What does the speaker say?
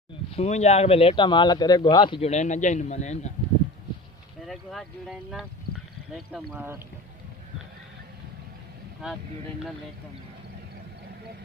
توں جا کے لیٹا مار لا، تیرے اگوں ہتھ جڑے نا، جین منے نا۔ تیرے اگوں ہتھ جڑے نا، لیٹا مار۔ ہتھ جڑے نا، لیٹا مار۔